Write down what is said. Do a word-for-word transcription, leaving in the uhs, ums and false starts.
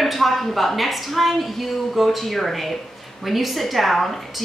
I'm talking about next time you go to urinate, when you sit down to